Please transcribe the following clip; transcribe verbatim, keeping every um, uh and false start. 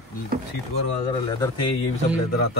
Seat cover वगैरह leather थे, ये भी सब लेदर आता।